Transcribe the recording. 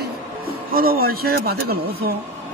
好的，我先要把这个螺丝。